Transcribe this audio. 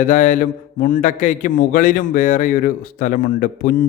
ഏതായാലും മുണ്ടക്കൈക്ക് മുകളിലും വേറെയൊരു സ്ഥലമുണ്ട്,